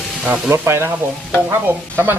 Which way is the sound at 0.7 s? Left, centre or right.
Right.